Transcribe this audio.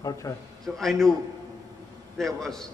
Okay. So I knew there was.